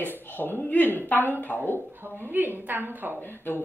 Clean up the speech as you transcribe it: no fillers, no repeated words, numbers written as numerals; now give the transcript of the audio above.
Is 鸿运当头。鸿运当头。 The